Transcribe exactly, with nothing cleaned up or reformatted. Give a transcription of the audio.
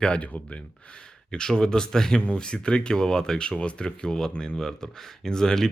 п'ять годин. Якщо ви дасте йому всі три кіловати, якщо у вас три кіловат інвертор, він взагалі.